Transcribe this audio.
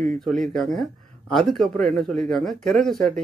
சொல்லியிருக்காங்க. அதுக்கப்புறம் என்ன சொல்லியிருக்காங்க, கிரக சேட்டை.